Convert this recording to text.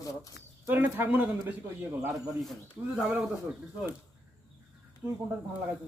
তোর এনে থাকবো না কিন্তু বেশি করে ইয়ে করল আরেকবার ইয়ে করলো। তুই তো ঝামেলা করতেছিস। বুঝছস? তুই কোনটা ধান লাগাইছিস?